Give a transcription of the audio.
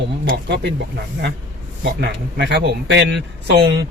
ผมเบาะก็เป็นเบาะหนังนะเบาะหนังนะครับผมเป็นทรง